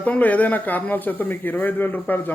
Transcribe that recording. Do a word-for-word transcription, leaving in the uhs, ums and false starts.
గతంలో ఏదైనా కారణాల చేత మీకు ఇరవై ఐదు వేల రూపాయలు జమ.